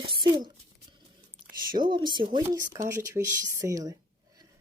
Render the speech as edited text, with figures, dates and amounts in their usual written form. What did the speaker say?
Сил. Що вам сьогодні скажуть вищі сили?